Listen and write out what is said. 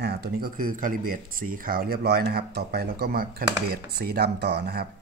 ตัวนี้ก็คือ calibrate สีขาวเรียบร้อยนะครับ ต่อไปเราก็มา calibrate สีดำต่อนะครับ